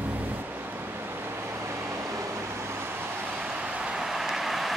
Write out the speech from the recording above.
(no speech)